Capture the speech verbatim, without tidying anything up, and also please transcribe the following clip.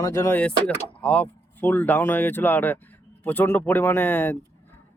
জন্য এসির হাওয়া ফুল ডাউন হয়ে গেছিলো আর প্রচণ্ড পরিমাণে।